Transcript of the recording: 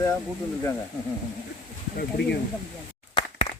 கூட்டு வந்திருக்காங்க. பிடிக்கும்.